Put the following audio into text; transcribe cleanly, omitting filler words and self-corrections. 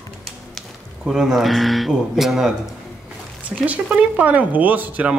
Coronado. Ô, granado. Isso aqui acho que é pra limpar, né? O rosto, tirar